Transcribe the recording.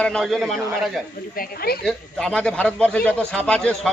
না, ওই জন্য মানুষ মারা যায়। আমাদের ভারতবর্ষে যত সাপ আছে সব।